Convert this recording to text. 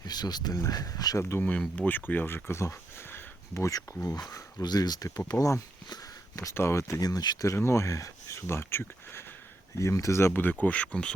І все остальне. Ще думаємо бочку, я вже казав, бочку розрізати пополам, поставити її на чотири ноги, сюди чик. І МТЗ буде ковшиком.